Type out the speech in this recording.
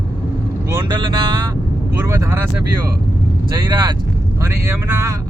ગોંડલના પૂર્વ ધારાસભ્ય જયરાજ અને એમના.